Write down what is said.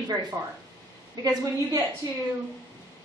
Very far. Because when you get to